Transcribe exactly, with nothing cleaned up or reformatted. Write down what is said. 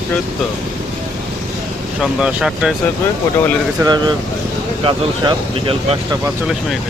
সত্য সন্ধ্যা সাতটায় ছাড়বে। পটুয়াখালী থেকে ছেড়ে আসবে কাজল সাত বিকেল পাঁচটা পাঁচচল্লিশ মিনিটে।